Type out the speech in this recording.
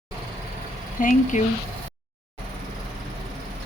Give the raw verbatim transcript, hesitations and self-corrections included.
Thank you.